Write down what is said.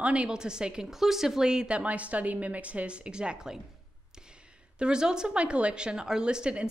Unable to say conclusively that my study mimics his exactly. The results of my collection are listed in